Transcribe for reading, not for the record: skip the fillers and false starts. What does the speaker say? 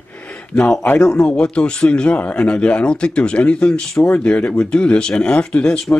Now, I don't know what those things are, and I don't think there was anything stored there that would do this, and after this much